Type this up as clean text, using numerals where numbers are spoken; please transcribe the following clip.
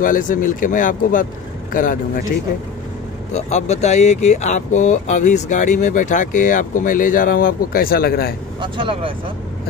वाले से मिलके मैं आपको बात करा दूंगा, ठीक है। तो अब बताइए कि आपको अभी इस गाड़ी में बैठा के आपको मैं ले जा रहा हूँ, आपको कैसा लग रहा है? अच्छा लग रहा है सर।